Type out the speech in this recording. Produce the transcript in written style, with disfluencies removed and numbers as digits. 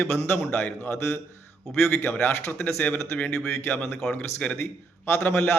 ബന്ധമുണ്ടായിരുന്നു. അത് ഉപയോഗിക്കാം, രാഷ്ട്രത്തിന്റെ സേവനത്തിന് വേണ്ടി ഉപയോഗിക്കാമെന്ന് കോൺഗ്രസ് കരുതി. മാത്രമല്ല,